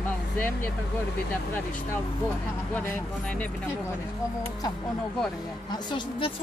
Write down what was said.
Malo zemlje, pa gore bi napravi štalu gore, gore, onaj ne bi nam Gdje gore? Ovo tamo. Ono gore je. So that's.